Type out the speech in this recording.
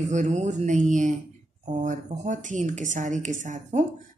गरूर नहीं है और बहुत ही इनकिसारी के साथ वो।